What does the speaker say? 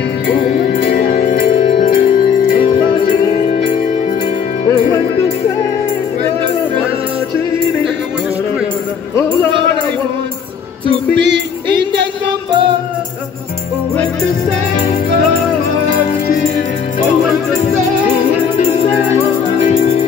Oh, when the saints go marching in. Oh, Lord, I want to be in the number. Oh, when the saints go marching in. Oh, when the saints, oh, when the saints.